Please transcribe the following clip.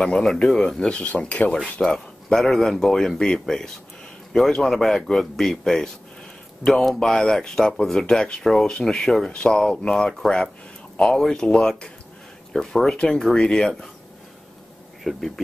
I'm going to do, and this is some killer stuff, better than bouillon beef base. You always want to buy a good beef base. Don't buy that stuff with the dextrose and the sugar, salt, and all that crap. Always look, your first ingredient should be